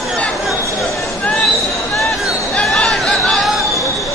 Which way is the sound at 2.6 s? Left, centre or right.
Centre.